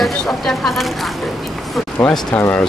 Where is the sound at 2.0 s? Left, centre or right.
Centre.